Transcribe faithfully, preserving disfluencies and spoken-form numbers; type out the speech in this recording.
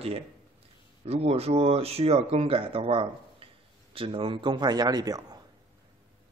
节。如果说需要更改的话，只能更换压力表。